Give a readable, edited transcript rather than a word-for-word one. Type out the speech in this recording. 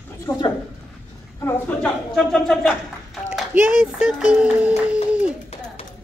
Let's go through. Come on, let's go jump, jump, jump, jump, jump. Yay, Suki!